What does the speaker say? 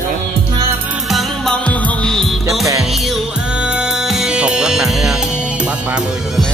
Chép càng thùng rất nặng nha, bát 30 cm.